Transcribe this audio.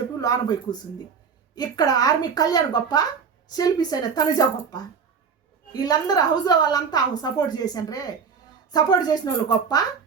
లోన పోయి కూర్చుంది. ఇక్కడ ఆర్మీ కళ్యాణ్ గొప్ప, సెల్ఫీస్ అయిన తనుజ గొప్ప. వీళ్ళందరూ హౌస్లో వాళ్ళంతా ఆమె సపోర్ట్ చేశాను రే, సపోర్ట్ చేసిన వాళ్ళు గొప్ప.